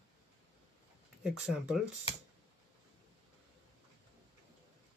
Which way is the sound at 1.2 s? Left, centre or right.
Centre.